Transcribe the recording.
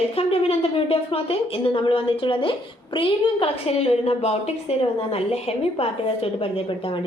Welcome to Abhinanda Beauty of Clothing. ഇന്ന് നമ്മൾ വന്നിട്ടുള്ളത് പ്രീമിയം കളക്ഷനിൽ വരുന്ന ബോട്ടിക്സിൽ വന്ന നല്ല heavy party wear suit പരിചയപ്പെടുത്താൻ വേണ്ടി.